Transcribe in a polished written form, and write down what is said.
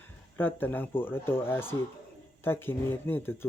Ratanaṃ purato āsi dakkhiṇe